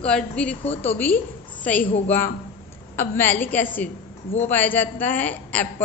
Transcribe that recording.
Curd भी लिखो तो भी सही होगा। अब मैलिक एसिड वो पाया जाता है एप्पल।